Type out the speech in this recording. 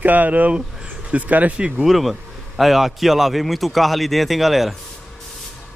Caramba, esse cara é figura, mano. Aí, ó, aqui, ó, lavei muito carro ali dentro, hein, galera.